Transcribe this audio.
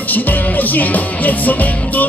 Či neleží, něco mi tu.